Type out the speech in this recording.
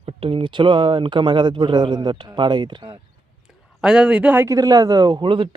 ಒಟ್ಟು ನಿಮ್ಗೆ ಚಲೋ ಇನ್ಕಮ್ ಆಗತೈತೆ ಬಿಡ್ರಿ ಅದರಿಂದ, ಒಟ್ಟು ಪಾಡಾಗೈತೆ ರೀ. ಅದು ಇದು ಹಾಕಿದ್ರಲ್ಲ, ಅದು ಹುಳದ.